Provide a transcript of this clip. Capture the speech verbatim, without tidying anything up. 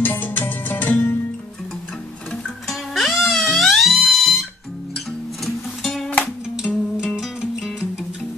(no speech)